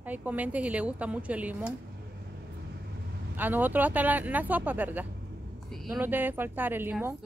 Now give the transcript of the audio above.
Ahí comente si le gusta mucho el limón. A nosotros hasta la sopa, ¿verdad? Sí. No nos debe faltar el limón.